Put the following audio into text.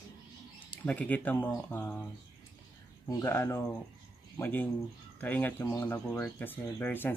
Makikita mo kung gaano maging kaingat yung mga nag-work kasi very sensitive.